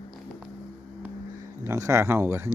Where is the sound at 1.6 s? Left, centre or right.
Centre.